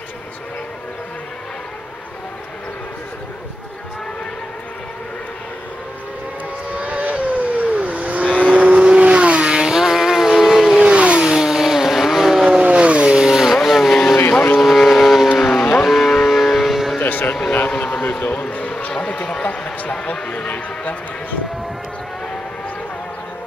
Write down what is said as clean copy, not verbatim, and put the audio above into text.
At a certain level, never moved on. It's hard to get up that next level. You're right. It definitely is.